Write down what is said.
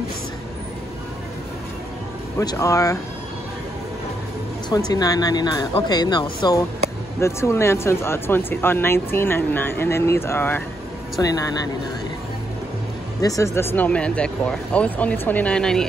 Which are $29.99. Okay, no, so the two lanterns are $19.99, and then these are $29.99. This is the snowman decor. Oh, it's only $29.98.